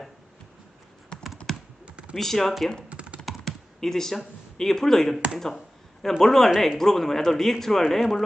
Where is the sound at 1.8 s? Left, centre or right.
Right.